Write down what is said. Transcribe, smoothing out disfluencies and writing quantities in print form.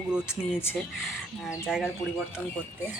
Growth নিয়েছে জায়গার পরিবর্তন করতে।